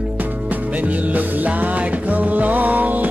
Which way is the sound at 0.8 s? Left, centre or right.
Right.